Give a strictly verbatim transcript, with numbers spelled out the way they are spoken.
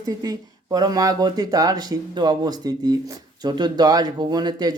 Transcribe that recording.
স্থিতি, পরমাগতি তার সিদ্ধ অবস্থিতি। চতুর্দশ ভুবনেতে।